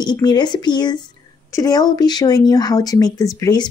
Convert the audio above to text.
Eat Me Recipes. Today I will be showing you how to make this braised